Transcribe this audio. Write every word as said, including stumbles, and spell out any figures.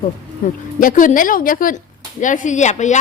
อย่าขึ้นได้ลูกอย่าขึ้นเดี๋ยวสิเหยียบไปยะ